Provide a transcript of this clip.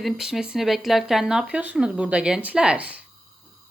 Pişmesini beklerken ne yapıyorsunuz burada gençler?